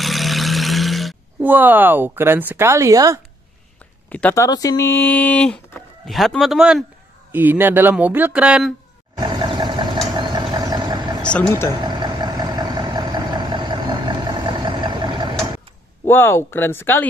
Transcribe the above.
Wow, keren sekali ya. Kita taruh sini. Lihat teman-teman, ini adalah mobil keren. Salmuta. Wow, keren sekali.